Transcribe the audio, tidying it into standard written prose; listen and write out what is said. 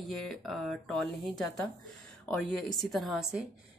ये टॉल नहीं जाता और ये इसी तरह से।